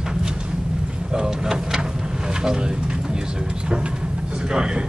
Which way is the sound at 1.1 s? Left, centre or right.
Centre.